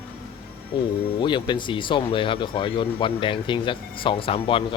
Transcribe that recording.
โอ้โหยังเป็นสีส้มเลยครับเดี๋ยวขอโยนบอลแดงทิ้งสัก2-3บอลก่อน